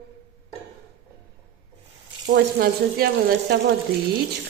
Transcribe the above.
Ось у нас вже з'явилася водичка.